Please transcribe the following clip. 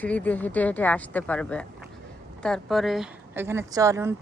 সিঁড়ি দিয়ে হেঁটে হেঁটে আসতে পারবে। তারপরে এখানে চলন।